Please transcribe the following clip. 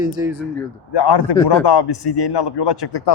Deyince yüzüm güldü. Ve artık Murat abi CD'ni alıp yola çıktıktan